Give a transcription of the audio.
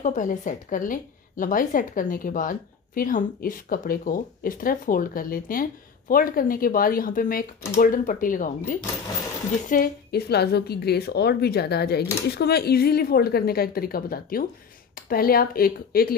को पहले सेट कर लें। लंबाई सेट करने के बाद फिर हम इस कपड़े को इस तरह फोल्ड कर लेते हैं। फोल्ड करने के बाद यहाँ पे मैं एक गोल्डन पट्टी लगाऊंगी, जिससे इस प्लाजो की ग्रेस और भी ज़्यादा आ जाएगी। इसको मैं इजीली फोल्ड करने का एक तरीका बताती हूँ। पहले आप एक